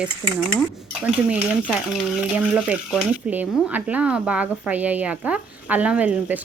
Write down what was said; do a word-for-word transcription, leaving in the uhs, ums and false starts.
వేసుకుందాము. కొంచెం మీడియం మీడియంలో పెట్టుకొని ఫ్లేము అట్లా బాగా ఫ్రై అయ్యాక అల్లం వెల్లుల్లి పేస్ట్.